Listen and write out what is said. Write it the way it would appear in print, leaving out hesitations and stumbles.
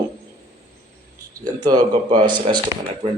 ఎంతో గొప్ప శ్రేష్టమైనటువంటి.